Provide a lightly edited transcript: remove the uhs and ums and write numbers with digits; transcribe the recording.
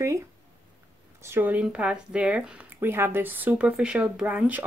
Strolling past there, we have the superficial branch.